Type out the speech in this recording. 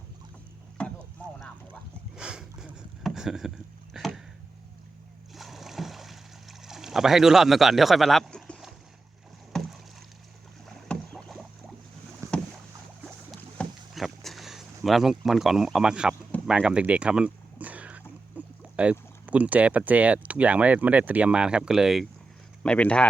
เมาน้ำเลยวะ เอาไปให้ดูรอบหนึ่งก่อนเดี๋ยวค่อยมารับ ครับ วันนั้นมันก่อนเอามาขับมากับเด็กๆครับมัน ไอ้กุญแจประแจทุกอย่างไม่ได้เตรียมมานะครับ ก็เลย ไม่เป็นท่า